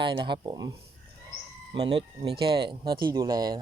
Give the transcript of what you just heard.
นะครับผม มนุษย์มีแค่หน้าที่ดูแล